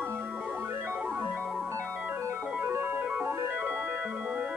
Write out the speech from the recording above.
(no speech)